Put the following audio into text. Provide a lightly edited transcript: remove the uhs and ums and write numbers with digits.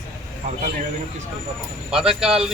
పథకాలను ఏ విధంగా తీసుకెళ్తారు? పథకాలని.